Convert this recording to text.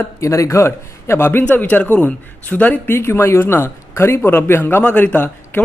येणारी घट या बाबींचा विचार करून सुधारित पीक विमा योजना खरीप व रब्बी हंगामाकरिता केवळ.